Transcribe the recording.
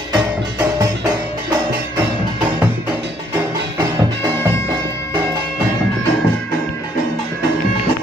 (no speech)